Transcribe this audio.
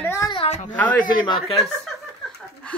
How are you feeling, Marcus?